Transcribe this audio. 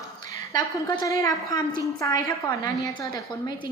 แล้วคุณก็จะได้รับความจริงใจ ถ้าก่อนหน้านี้เจอแต่คนไม่จริง